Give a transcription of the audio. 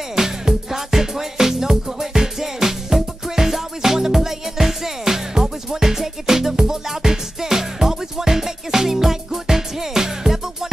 Consequences, no coincidence. Hypocrites always wanna play in the sand. Always wanna take it to the full out extent. Always wanna make it seem like good intent. Never wanna.